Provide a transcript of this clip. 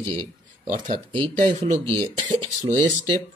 যে অর্থাৎ এইটাই হলো গিয়ে স্লোয়েস্ট স্টেপ।